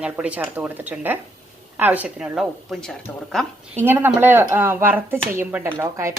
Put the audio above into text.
മഞ്ഞൾപ്പൊടി ചേർത്ത് കൊടുത്തിട്ടുണ്ട്. ആവശ്യത്തിനുള്ള ഉപ്പും ചേർത്ത് കൊടുക്കാം. ഇങ്ങനെ നമ്മൾ വറുത്ത് ചെയ്യുമ്പോണ്ടല്ലോ.